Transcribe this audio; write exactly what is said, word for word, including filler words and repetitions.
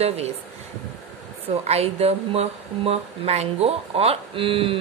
Ways. So either m, m, mango or m.